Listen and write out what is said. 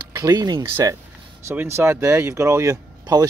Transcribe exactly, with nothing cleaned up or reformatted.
Cleaning set. So inside there you've got all your polish.